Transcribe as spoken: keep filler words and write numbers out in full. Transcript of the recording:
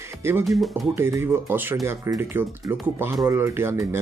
ඒ වගේම ඔහුට එරෙහිව ඕස්ට්‍රේලියා ක්‍රීඩකයොත් ලොකු පහරවල් වලට යන්නේ.